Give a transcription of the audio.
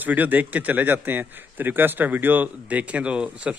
Video देख के चले जाते हैं, तो रिक्वेस्ट है, वीडियो देखें तो।